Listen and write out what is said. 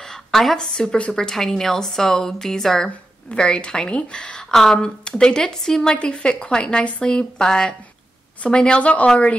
I have super, super tiny nails, so these are very tiny. They did seem like they fit quite nicely, but so my nails are already